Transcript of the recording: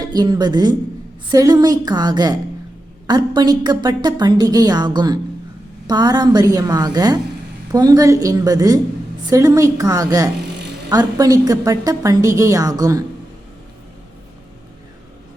என்பது செழுமைக்காக அர்ப்பணிக்கப்பட்ட பண்டிகையாகும். பாரம்பரியமாக பொங்கல் என்பது செழுமைக்காக அர்ப்பணிக்கப்பட்ட பண்டிகையாகும்.